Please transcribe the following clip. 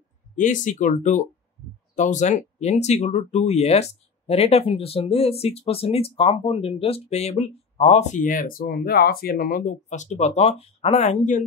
A equal to 1000, N equal to 2 years, rate of interest வந்து 6% compound interest payable half year. So வந்து half year நம்ம வந்து first பார்த்தோம். ஆனால் அங்கே வந்து.